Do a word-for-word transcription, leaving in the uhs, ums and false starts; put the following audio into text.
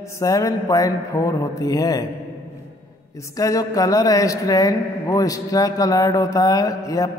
Seven point four होती है। इसका जो कलर है स्टूडेंट वो स्ट्रा कलर्ड होता है या।